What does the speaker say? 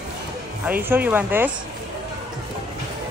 Are you sure you want this?